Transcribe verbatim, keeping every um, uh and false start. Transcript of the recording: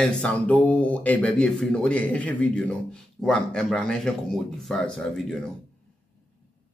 Nsando ɛ baabi efiri no. Wɔde yɛhwɛ video no one mmra na yɛhwɛ nkɔmɔ odi fa saa video no.